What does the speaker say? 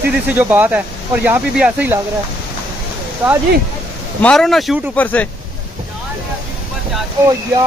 सीधी सी जो बात है, और यहाँ पे भी ऐसे ही लग रहा है। जी मारो ना शूट ऊपर से। ओ यार।